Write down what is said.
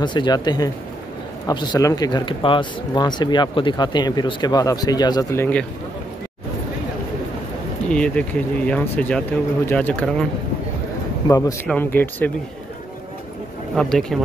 से जाते हैं आप सल्लम के घर के पास, वहाँ से भी आपको दिखाते हैं, फिर उसके बाद आपसे इजाज़त लेंगे। ये देखिए जी, यहाँ से जाते हुए हुज्जाज कराम बाबा सलाम गेट से भी आप देखें।